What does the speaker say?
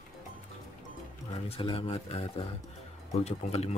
Maraming salamat at huwag niyo pong kalimutan.